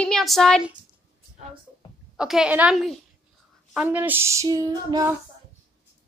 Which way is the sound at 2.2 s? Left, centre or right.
Centre.